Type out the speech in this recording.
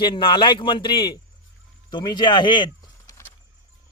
नालायक मंत्री तुम्ही जे आहेत.